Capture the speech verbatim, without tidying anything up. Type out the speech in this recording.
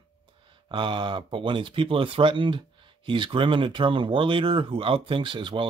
Uh, but when his people are threatened, he's grim and determined war leader who outthinks as well.